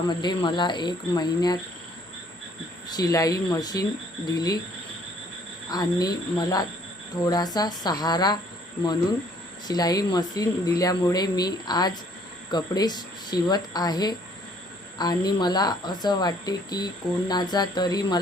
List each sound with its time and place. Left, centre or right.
0.1 s speech: centre
2.8 s speech: centre
5.7 s speech: centre